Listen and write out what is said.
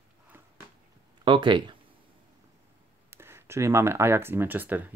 Ok. Czyli mamy Ajax i Manchester.